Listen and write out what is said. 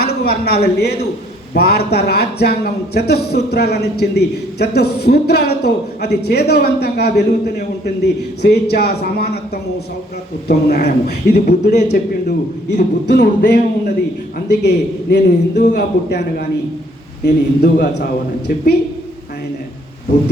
నాలుగు వర్ణాలు లేదు. భారత రాజ్యాంగం చతుస్సూత్రాలను ఇచ్చింది. చతుస్సూత్రాలతో అది చేదవంతంగా వెలుగుతూనే ఉంటుంది. స్వేచ్ఛ, సమానత్వము, సౌభ్రతత్వము, న్యాయము. ఇది బుద్ధుడే చెప్పిండు. ఇది బుద్ధుని హృదయం ఉన్నది. అందుకే నేను హిందువుగా పుట్టాను కానీ నేను హిందువుగా చావనని చెప్పి ఆయన.